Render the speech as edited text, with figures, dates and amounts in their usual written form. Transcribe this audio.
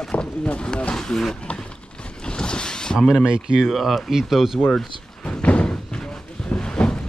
I'm gonna make you eat those words.